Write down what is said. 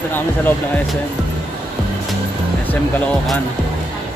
Ito na kami sa loob ng SM. SM Caloocan.